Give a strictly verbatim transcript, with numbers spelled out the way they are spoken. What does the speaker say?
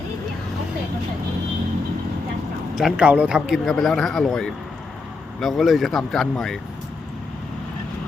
เอาเศษมาใส่ จานเก่า จานเก่าเราทำกินกันไปแล้วนะฮะ อร่อย เราก็เลยจะทำจานใหม่